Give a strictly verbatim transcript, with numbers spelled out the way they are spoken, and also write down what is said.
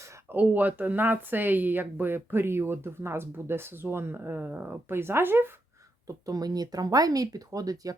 От, на цей якби період в нас буде сезон е, пейзажів. Тобто мені трамвай мій підходить як.